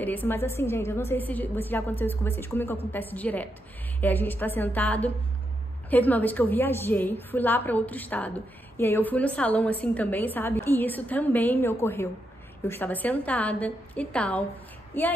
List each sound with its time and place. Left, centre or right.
0.0 s a woman's voice: centre